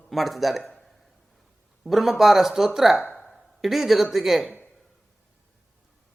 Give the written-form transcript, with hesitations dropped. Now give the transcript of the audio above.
ಮಾಡ್ತಿದ್ದಾರೆ. ಬ್ರಹ್ಮಪಾರ ಸ್ತೋತ್ರ ಇಡೀ ಜಗತ್ತಿಗೆ.